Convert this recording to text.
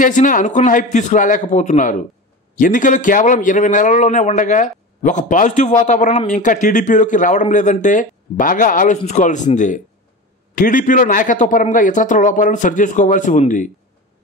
చేసినా అనుకున్న హైప్ తీసుకురాలేకపోతున్నారు. ఎన్నికలు కేవలం 20 నెలల్లోనే ఉండగా ఒక పాజిటివ్ వాతావరణం ఇంకా టీడీపీలోకి రావడం లేదంటే బాగా ఆలోచించుకోవాల్సిందే. టీడీపీలో నాయకత్వపరంగా ఇతరత్ర లోపాలను సరిచేసుకోవాల్సి ఉంది.